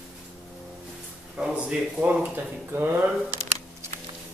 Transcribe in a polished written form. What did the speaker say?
Vamos ver como que tá ficando.